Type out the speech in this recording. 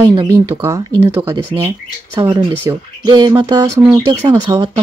インの瓶とか犬とかですね、触るんですよ。で、またそのお客さんが触った